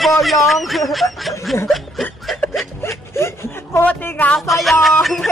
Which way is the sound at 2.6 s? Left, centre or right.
Left.